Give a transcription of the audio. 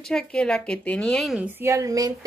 Que la que tenía inicialmente.